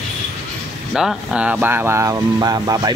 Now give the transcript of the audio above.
Đó, bà.